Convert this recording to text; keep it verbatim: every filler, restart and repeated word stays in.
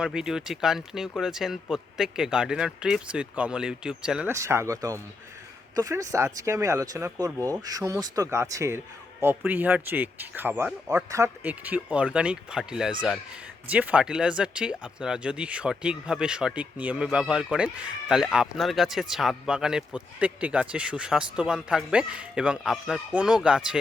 আমার ভিডিওটি কন্টিনিউ করেছেন, প্রত্যেককে Gardener Tips with Kamal YouTube চ্যানেলে স্বাগতম। তো ফ্রেন্ডস, আজকে আমি আলোচনা করব সমস্ত গাছের অপরিহার্য একটি খাবার, অর্থাৎ একটি অর্গানিক ফার্টিলাইজার। যে ফার্টিলাইজারটি আপনারা যদি সঠিকভাবে সঠিক নিয়মে ব্যবহার করেন, তাহলে আপনার গাছে ছাদ বাগানের প্রত্যেকটি গাছে সুস্বাস্থ্যবান থাকবে এবং আপনার কোনো গাছে।